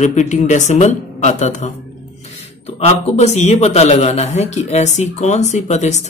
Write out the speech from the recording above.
Repeating decimal आता था। तो आपको बस ये पता लगाना है कि ऐसी कौन सी पदस्थ।